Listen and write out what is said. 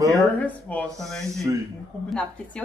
Pior resposta, né, gente? Não, porque se eu